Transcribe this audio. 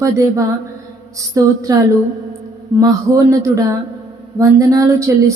దేవ స్తోత్రాలు, మహోన్నతుడా వందనాలు.